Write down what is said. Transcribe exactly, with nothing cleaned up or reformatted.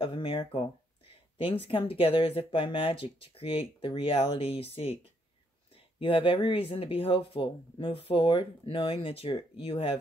of a miracle. Things come together as if by magic to create the reality you seek. You have every reason to be hopeful. Move forward, knowing that you're, you have